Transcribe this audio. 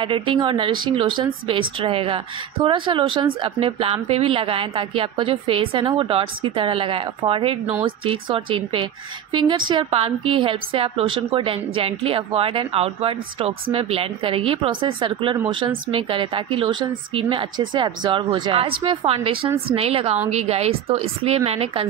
Hydrating और nourishing lotions best रहेगा। थोड़ा सा लोशंस अपने पाम पे भी लगाएं ताकि आपका जो फेस है ना वो डॉट्स की तरह लगाए। Forehead, nose, cheeks और चिन पे फिंगर्स या पाम की हेल्प से आप लोशन को gently upward and outward strokes में ब्लेंड करें। ये process circular motions में करें ताकि लोशन स्किन में अच्छे से एब्जॉर्ब हो जाए। आज मैं फाउंडेशंस नहीं लगाऊंगी गाइस, तो इसलिए मैंने